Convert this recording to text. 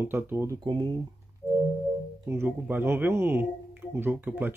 Conta todo como um jogo base. Vamos ver um jogo que eu platinei.